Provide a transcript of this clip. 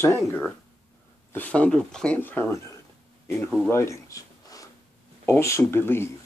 Sanger, the founder of Planned Parenthood, in her writings, also believed.